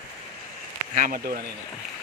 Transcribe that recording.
ห้ามมาดูนะนี่